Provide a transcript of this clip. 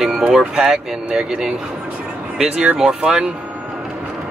More packed and they're getting busier, more fun.